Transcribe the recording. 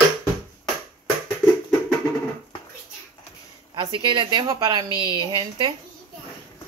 Así que les dejo para mi gente.